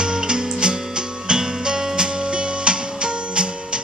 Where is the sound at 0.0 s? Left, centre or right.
Centre.